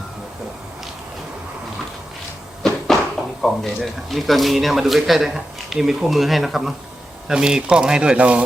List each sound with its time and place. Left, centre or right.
2.6 s a sound: centre
3.4 s speech: centre
7.3 s speech: centre